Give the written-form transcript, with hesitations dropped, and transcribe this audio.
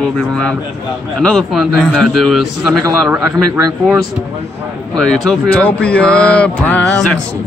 Will be remembered. Another fun thing that I do is, since I make a lot of, I can make rank 4s, play Utopia, Prime, Zexal.